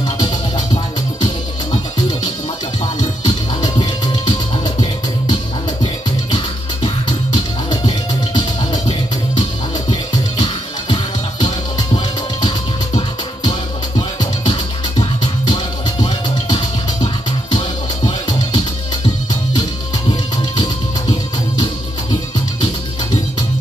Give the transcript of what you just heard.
Demagogo me dan palo, tú quieres que te mate a tiro, que te mate a palo. Dale cheque, dale cheque, dale cheque, dale cheque, dale cheque, dale cheque. Que la calle bota fuego, fuego, fuego, fuego, fuego, fuego, fuego, fuego. Caliente, caliente, caliente, caliente, caliente, caliente, caliente.